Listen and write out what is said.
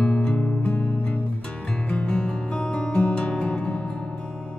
(no speech)